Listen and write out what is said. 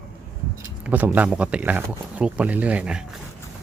ผสมตามปกตินะครับคลุกไปเรื่อยๆนะ